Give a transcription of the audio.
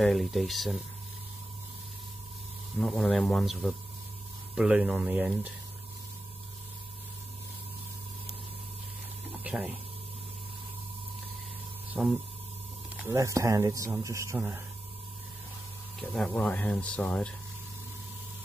Fairly decent. Not one of them ones with a balloon on the end. Okay, so I'm left-handed, so I'm just trying to get that right-hand side.